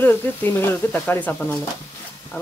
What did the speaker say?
இருக்குது, தீமைகளும் இருக்குது தக்காளி சாப்பிட்றனால.